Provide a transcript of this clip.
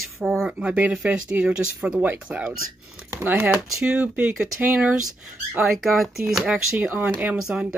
For my betta fish, these are just for the white clouds. And I have two big containers. I got these actually on Amazon.